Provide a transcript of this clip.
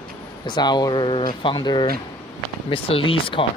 It's our founder, Mr. Lee's car.